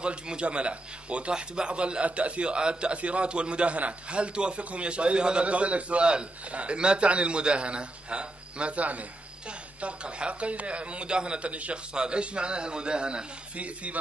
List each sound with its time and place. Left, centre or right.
0.0 s a man's voice: right